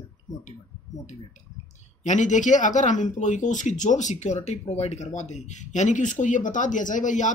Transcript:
Motivator. यानी देखिए, अगर हम एम्प्लॉय को उसकी job security provide करवा दें, यानी कि उसको ये बता दिया जाए भाई आप।